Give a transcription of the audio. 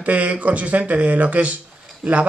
Consistente de lo que es la